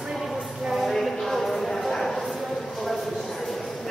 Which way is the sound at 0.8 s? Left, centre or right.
Centre.